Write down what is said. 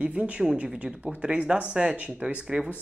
E 21 dividido por 3 dá 7, então eu escrevo